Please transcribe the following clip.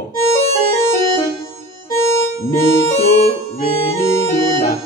Mi, sol, re, mi, do, la.